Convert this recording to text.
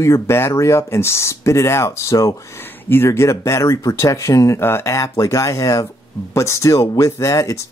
Your battery up and spit it out. So either get a battery protection app like I have, but still with that, it's